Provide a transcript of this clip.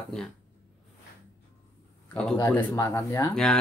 Kalau nggak ada semangatnya, ya.